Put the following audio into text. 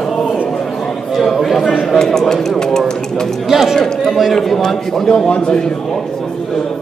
Okay, so should I come later or it doesn't Yeah, sure. Come later if you want. If you don't want to.